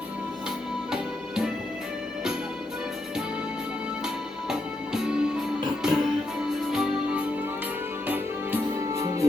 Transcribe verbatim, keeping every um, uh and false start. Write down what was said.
(no speech)